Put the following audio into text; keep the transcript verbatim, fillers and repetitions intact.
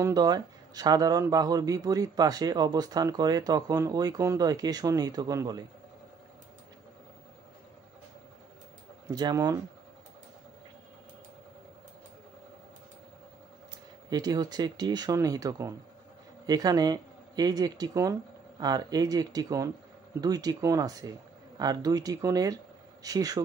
কোণদ্বয় সাধারণ বাহুর বিপরীত পাশে অবস্থান করে তখন ওই কোণদ্বয়কে সন্নিহিত কোণ বলে। যেমন এটি হচ্ছে একটি সন্নিহিত কোণ। এখানে এই যে একটি কোণ আর এই যে একটি কোণ, দুইটি কোণ আছে, আর দুইটি কোণের শীর্ষ।